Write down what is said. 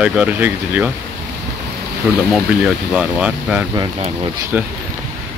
Garaja gidiliyor. Şurada mobilyacılar var, berberler var işte.